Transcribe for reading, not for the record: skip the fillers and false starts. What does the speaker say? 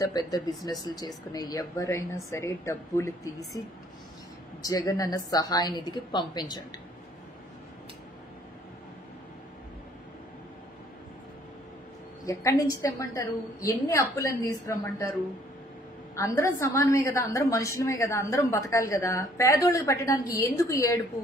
పెద్ద బిజినెస్లు చేసుకునే ఎవరైనా సరే డబ్బులు తీసి జగనన్న సహాయ నిధికి పంపించండి. ఎక్కడి నుంచి తెమ్మంటారు? ఎన్ని అప్పులను తీసుకురమ్మంటారు? అందరం సమానమే కదా, అందరం మనుషులమే కదా, అందరం బతకాలి కదా. పేదోళ్ళకి పెట్టడానికి ఎందుకు ఏడుపు?